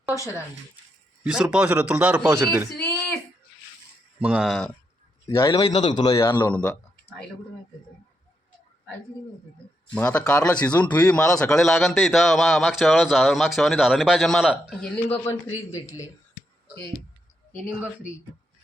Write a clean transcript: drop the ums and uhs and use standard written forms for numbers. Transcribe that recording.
औषध आणली. 20 रुपये पावशेर, तुला 10 रुपये पावशेर दिले. 20 20. मग यायला माहित नव्हतं का तुला हे आणलं म्हणून? आईला कुठे माहित होतं? आईला किती माहित होतं? मग आता कारला शिजवून ठेवी, मला सकाळी लागन ते इथं. मागच्या वेळा झालं, मागच्या वेळी झालं नाही पाहिजे ना मला. हे लिंब पण फ्रीच भेटले. हे लिंब फ्री.